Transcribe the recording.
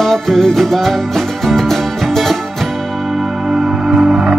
Que je balle.